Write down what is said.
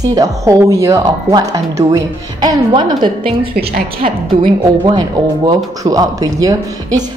See the whole year of what I'm doing. And one of the things which I kept doing over and over throughout the year is